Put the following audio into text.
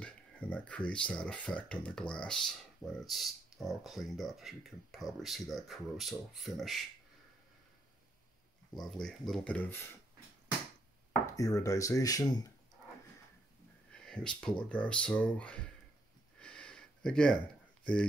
And that creates that effect on the glass when it's all cleaned up. You can probably see that Corozo finish. Lovely. A little bit of iridization. Here's Pulo Garço. Again, the